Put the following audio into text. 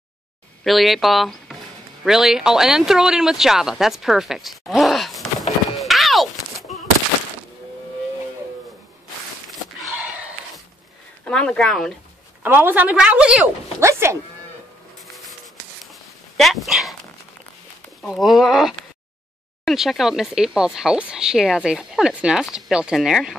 Really, 8 Ball? Really? Oh, and then throw it in with Java. That's perfect. Ugh. Ow! I'm on the ground. I'm always on the ground with you! Listen! That... Oh. I'm going to check out Miss 8 Ball's house. She has a hornet's nest built in there.